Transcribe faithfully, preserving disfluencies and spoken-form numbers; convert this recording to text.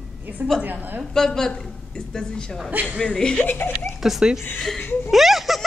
이상하지 않아요? But but it doesn't show up really. The sleeves?